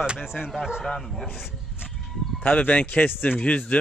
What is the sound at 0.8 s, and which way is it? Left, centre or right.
Speech, centre.